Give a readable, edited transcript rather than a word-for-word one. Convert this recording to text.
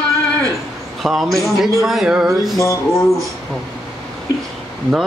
Plowmen dig my earth. Dig my earth.